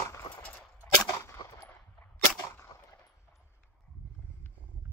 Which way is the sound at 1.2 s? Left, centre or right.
Left.